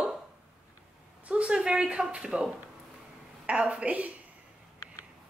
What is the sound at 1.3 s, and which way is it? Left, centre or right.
Speech, right.